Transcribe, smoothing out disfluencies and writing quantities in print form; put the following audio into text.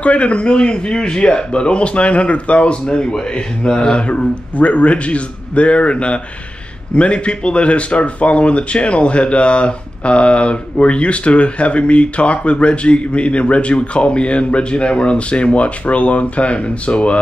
Quite at 1 million views yet, but almost 900,000 anyway. And Redgie's there, and many people that have started following the channel had were used to having me talk with Redgie. I mean, Redgie would call me in. Redgie and I were on the same watch for a long time, and so